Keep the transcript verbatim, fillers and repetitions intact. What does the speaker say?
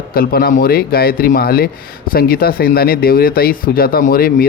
Kalpana More, Gayatri Mahale, Sangeeta सैंदाने, देवरेताई, Sujata More, Mira.